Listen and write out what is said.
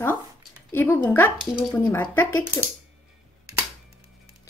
이 부분과 이 부분이 맞닿게끔.